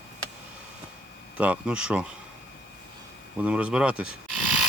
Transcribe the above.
Так, ну що, будемо розбиратись.